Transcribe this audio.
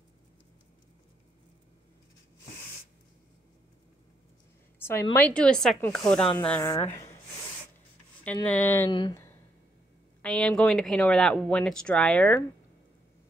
So I might do a second coat on there. And then I am going to paint over that when it's drier.